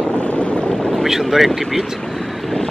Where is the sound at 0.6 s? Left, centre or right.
Centre.